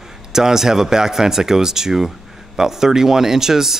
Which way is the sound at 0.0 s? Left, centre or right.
Centre.